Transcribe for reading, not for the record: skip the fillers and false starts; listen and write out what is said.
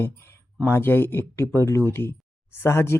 माझी आई एकटी पडली होती. साहजिक.